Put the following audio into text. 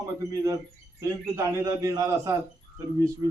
मग तुम्ही जर संयुक्त जाणेदार देणार असाल तर 20-20.